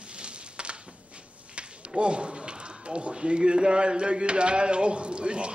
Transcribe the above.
Oh, oh ne güzel, ne güzel. Oh, üç.